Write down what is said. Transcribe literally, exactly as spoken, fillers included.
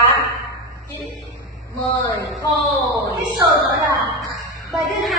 Tám, chín, mười. Thôi. Hít sâu thở ra. Bài thứ hai.